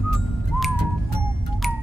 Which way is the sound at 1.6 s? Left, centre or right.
Centre.